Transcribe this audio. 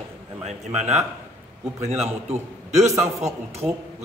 Emana, vous prenez la moto 200 francs ou trop.